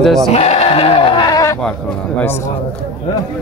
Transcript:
بارك الله، الله يسخر.